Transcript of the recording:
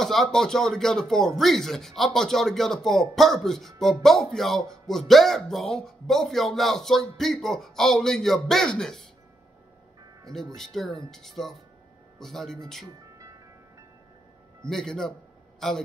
Said, I brought y'all together for a reason. I brought y'all together for a purpose. But both y'all was dead wrong. Both y'all allowed certain people all in your business. And they were stirring stuff was not even true. Making up allegations.